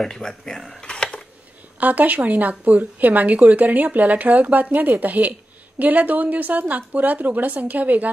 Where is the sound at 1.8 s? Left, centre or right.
Right.